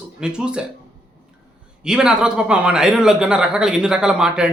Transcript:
నేను చూసా. ఈవెన్ ఆ తర్వాత పాపం మన ఐరన్ లగ్ అన్న రకరకాల ఎన్ని రకాల మాట్లాడి.